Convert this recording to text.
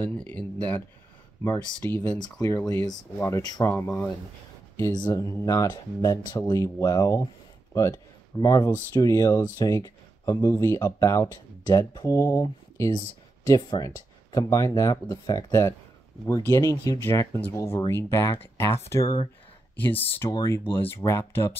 In that Mark Stevens clearly is a lot of trauma and is not mentally well. But for Marvel Studios to make a movie about Deadpool is different. Combine that with the fact that we're getting Hugh Jackman's Wolverine back after his story was wrapped up.